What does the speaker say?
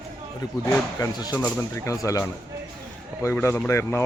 ഒരു പുതിയ കൺസ്ട്രക്ഷൻ നടന്നുകൊണ്ടിരിക്കുന്ന സ്ഥലമാണ്. അപ്പോൾ ഇവിടെ നമ്മുടെ എറണാകുളം.